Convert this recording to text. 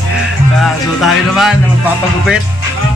So tayo naman na magpapagupit.